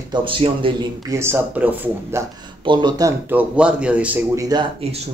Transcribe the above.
Esta opción de limpieza profunda. Por lo tanto, guardia de seguridad es